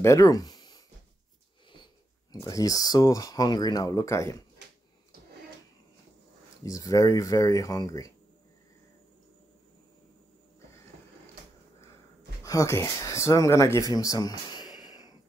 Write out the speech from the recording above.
Bedroom. He's so hungry now. Look at him. He's very, very hungry. Okay, so I'm gonna give him some.